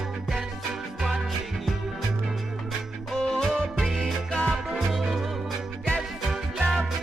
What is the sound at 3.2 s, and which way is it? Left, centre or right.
Music, centre.